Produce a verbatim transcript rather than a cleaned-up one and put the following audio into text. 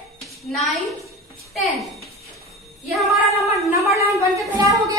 nine, ten. ये हमारा number number line बनके तैयार हो गया।